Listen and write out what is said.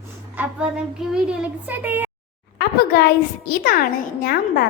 അപ്പോൾ നമുക്ക് വീഡിയോയിലേക്ക് സ്റ്റാർട്ട് ചെയ്യാം. അപ്പോൾ ഗൈസ്, ഇതാണ് ഞാൻ.